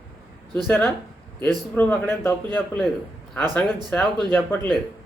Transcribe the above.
చూసారా, యేసుప్రభు అక్కడేం తప్పు చెప్పలేదు. ఆ సంగతి సేవకులు చెప్పట్లేదు.